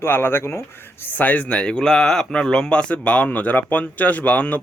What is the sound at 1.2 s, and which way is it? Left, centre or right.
Speech, left.